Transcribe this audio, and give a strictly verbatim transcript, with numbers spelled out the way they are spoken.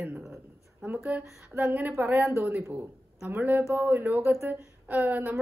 എന്നത് നമുക്ക് അതങ്ങനെ പറയാൻ തോന്നിപ്പോവും. നമ്മളിപ്പോൾ ലോകത്ത് നമ്മൾ.